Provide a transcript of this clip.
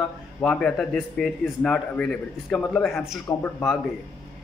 वहाँ पे आता है this page is not available। इसका मतलब है हैमस्टर कॉम्बैट भाग गई है।